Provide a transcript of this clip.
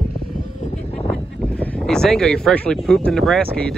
Hey Zengo, you're freshly pooped in Nebraska. You